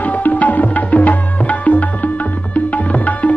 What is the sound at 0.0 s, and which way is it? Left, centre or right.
Tabla, left.